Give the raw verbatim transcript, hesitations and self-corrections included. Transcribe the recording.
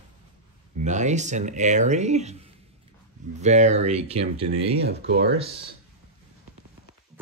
Nice and airy. Very Kimpton-y, of course.